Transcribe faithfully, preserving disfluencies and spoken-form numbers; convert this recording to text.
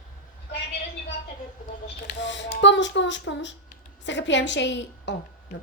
Tylko ja biorę z niego aptekę z tego gościa, dobra. Pomóż, pomóż, pomóż. Zagapiłem się i... O, dobra.